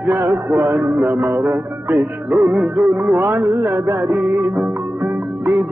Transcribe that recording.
يا اخوانا ما رحتش لندن ولا باريس. دي.